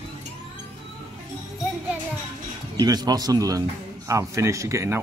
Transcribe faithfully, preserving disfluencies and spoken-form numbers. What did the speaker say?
Sunderland. You're going to support Sunderland? I'm finished. You're getting out.